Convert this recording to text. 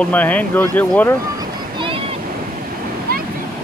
Hold my hand, go get water.